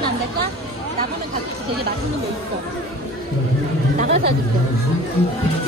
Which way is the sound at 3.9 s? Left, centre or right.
Right.